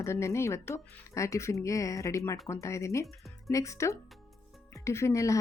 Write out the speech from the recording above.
ಅದನ್ನೇ ಇವತ್ತು ಟಿಫಿನ್ಗೆ ರೆಡಿ ಮಾಡ್ಕೊತಾ ಇದ್ದೀನಿ. ನೆಕ್ಸ್ಟು ಟಿಫಿನ್ ಎಲ್ಲ.